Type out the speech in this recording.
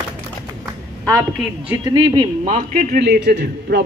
आपकी जितनी भी market related problem.